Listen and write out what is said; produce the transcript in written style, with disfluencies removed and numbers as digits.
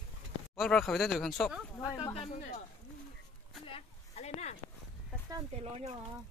Bhal para khabi de etu khan sob.